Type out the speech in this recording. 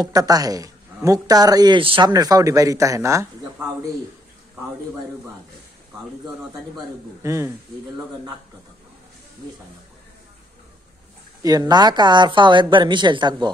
মুখটা তাহে, মুখটার এই সামনের ফাউডি বাইরে তাহে না? এই যে ফাউডি, ফাউডি বাইরে বাগে, ফাউডি যখন অতানি বাইরে এইটার লগে নাকটা থাকবো মিশাই। ইয়ে নাক আর ফাও একবার মিশাইল থাকবো।